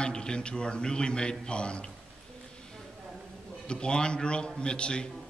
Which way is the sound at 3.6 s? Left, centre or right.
Centre.